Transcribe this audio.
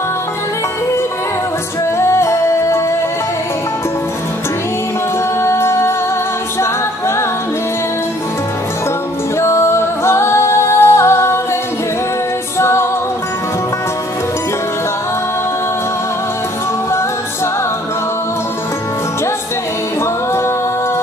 To lead you astray. Dreamer, stop running from your heart and your soul. Your life full of sorrow just ain't home.